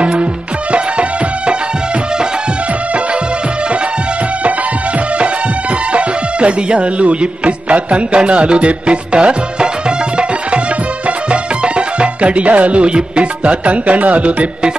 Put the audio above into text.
కడియాలు ఇప్పిస్తా కంకణాలు తెప్పిస్తా, కడియాలు ఇప్పిస్తా కంకణాలు తెప్పిస్తా.